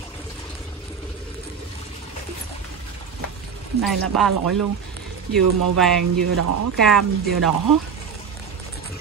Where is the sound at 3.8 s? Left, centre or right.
Centre.